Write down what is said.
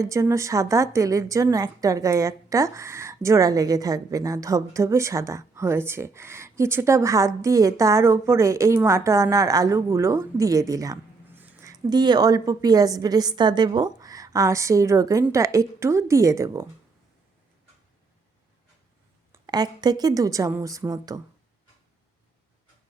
জন্য সাদা, তেলের জন্য একটার গায়ে একটা জোড়া লেগে থাকবে না, ধবধবে সাদা হয়েছে। কিছুটা ভাত দিয়ে তার ওপরে এই মাটন আর আলুগুলো দিয়ে দিলাম। দিয়ে অল্প পেঁয়াজ বেরেস্তা দেব আর সেই রোগেনটা একটু দিয়ে দেব, 1 থেকে 2 চামচ মতো।